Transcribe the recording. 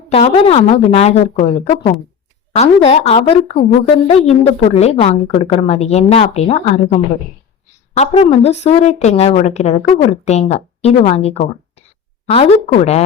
தவறாம விநாயகர் கோயிலுக்கு போங்க. அங்க அவருக்கு உகந்த இந்த பொருளை வாங்கி கொடுக்கணும். அது என்ன அப்படின்னா அருகம்புல். அப்புறம் சூறை தேங்காய் உடைக்கிறதுக்கு ஒரு தேங்காய் இது வாங்கிக்கோங்க. அது கூட